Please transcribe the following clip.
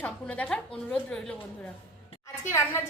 সম্পূর্ণ দেখার অনুরোধ রইল বন্ধুরা। আজকে রান্নার।